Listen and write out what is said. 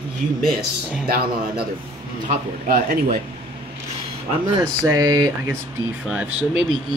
You miss down on another top board. Anyway, I'm gonna say, I guess D5, so maybe